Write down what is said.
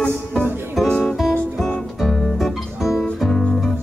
(no speech)